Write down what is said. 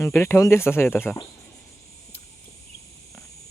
इकडे ठेवून देस तसा तसा.